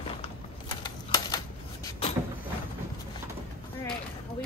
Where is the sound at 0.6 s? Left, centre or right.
Centre.